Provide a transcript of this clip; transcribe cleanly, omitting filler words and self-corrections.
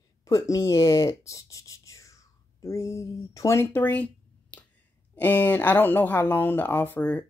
Put me at 323. And I don't know how long the offer